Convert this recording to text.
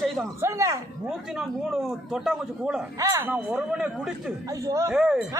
சொல்லுங்க. 103 தொட்டாங்குச்சி கூட நான் ஒருவனே குடித்து ஐயோ. ஏய்.